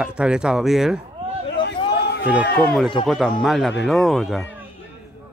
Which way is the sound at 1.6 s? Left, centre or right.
Left.